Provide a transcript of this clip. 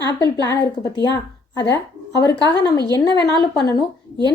Apple plan இருக்குது பற்றியா, அதை அவருக்காக நம்ம என்ன வேணாலும் பண்ணணும்.